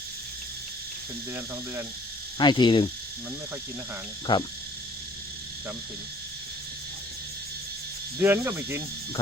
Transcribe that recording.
เป็นเดือน2 เดือน ให้ทีหนึ่ง มันไม่ค่อยกินอาหาร ครับ จำศีลเดือนก็ไม่กิน